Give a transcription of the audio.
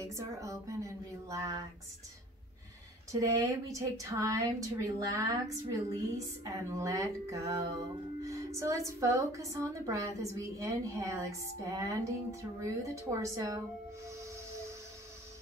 Legs are open and relaxed. Today we take time to relax, release, and let go. So let's focus on the breath as we inhale, expanding through the torso.